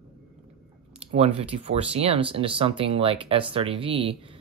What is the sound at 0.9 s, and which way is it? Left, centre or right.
Speech, centre.